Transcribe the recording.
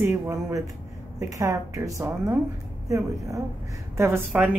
See one with the characters on them. There we go. That was funny.